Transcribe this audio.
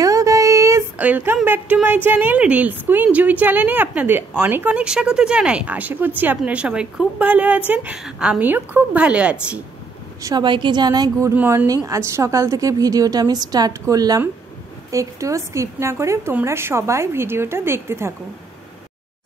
Hello guys, welcome back to my channel reels queen Jui চ্যানেলে আপনাদের অনেক অনেক স্বাগত জানাই। আশা করছি আপনারা সবাই খুব ভালো আছেন, আমিও খুব ভালো আছি। সবাইকে জানাই গুড মর্নিং। আজ সকাল থেকে ভিডিওটা আমি স্টার্ট করলাম, একটুও স্কিপ না করে তোমরা সবাই ভিডিওটা দেখতে থাকো।